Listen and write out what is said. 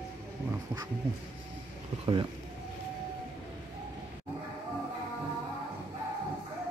Voilà, franchement, très très bien.